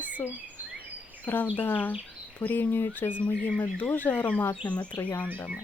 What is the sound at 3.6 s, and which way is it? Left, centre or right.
Speech, left.